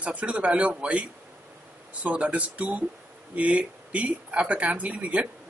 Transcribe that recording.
Substitute the value of y, so that is 2at. After cancelling we get